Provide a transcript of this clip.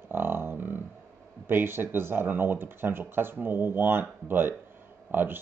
Basic is I don't know what the potential customer will want, but just